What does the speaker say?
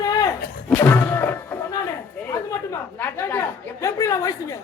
சொன்னானே, அது மட்டுமா? எப்படி நான் வயசுங்க?